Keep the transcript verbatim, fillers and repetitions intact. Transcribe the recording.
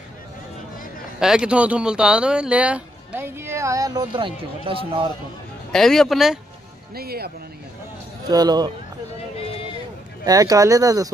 ए किथों उथों मुल्तान तो लिया? नहीं जी, ये आया लोधरा चों, अड्डा सुनार तो। ए भी अपने? नहीं, ये अपना नहीं है। चलो, ए काले दा दसो।